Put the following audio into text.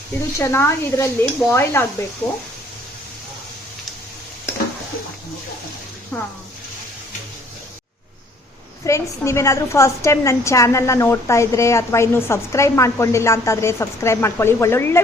ಇದು ಚೆನ್ನಾಗಿ ಇದರಲ್ಲಿ ಬಾಯ್ಲ್ ಆಗಬೇಕು. ಹಾಂ ಫ್ರೆಂಡ್ಸ್, ನೀವೇನಾದರೂ ಫಸ್ಟ್ ಟೈಮ್ ನನ್ನ ಚಾನಲ್ನ ನೋಡ್ತಾ ಇದ್ದರೆ ಅಥವಾ ಇನ್ನೂ ಸಬ್ಸ್ಕ್ರೈಬ್ ಮಾಡ್ಕೊಂಡಿಲ್ಲ ಅಂತಾದರೆ ಸಬ್ಸ್ಕ್ರೈಬ್ ಮಾಡ್ಕೊಳ್ಳಿ. ಒಳ್ಳೊಳ್ಳೆ.